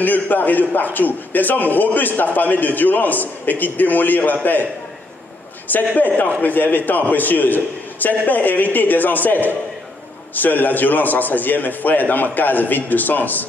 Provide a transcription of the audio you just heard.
Nulle part et de partout, des hommes robustes affamés de violence et qui démolirent la paix. Cette paix tant préservée, tant précieuse, cette paix héritée des ancêtres. Seule la violence rassasiait mes frères dans ma case vide de sens.